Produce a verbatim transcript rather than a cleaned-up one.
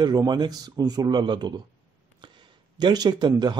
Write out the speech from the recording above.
Romanesk unsurlarla dolu. Gerçekten de.